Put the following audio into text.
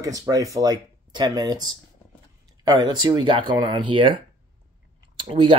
Spray for like 10 minutes. All right, let's see what we got going on here. We got